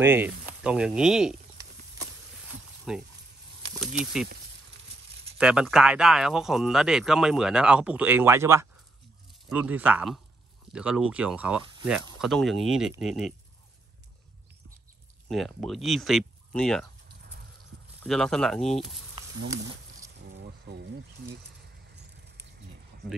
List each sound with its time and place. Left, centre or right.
0.0 s a sound: centre
3.8 s speech: centre
5.4 s speech: centre
15.2 s speech: centre
18.0 s speech: centre
20.3 s a sound: right